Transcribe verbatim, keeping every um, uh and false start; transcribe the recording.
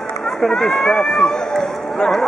It's going to be scratchy.